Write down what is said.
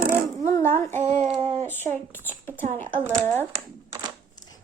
Bundan şöyle küçük bir tane alıp.